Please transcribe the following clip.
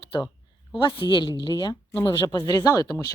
Тобто у вас є лілія, ну ми вже позрізали, тому що.